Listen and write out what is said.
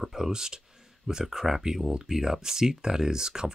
Post with a crappy old beat up seat that is comfortable.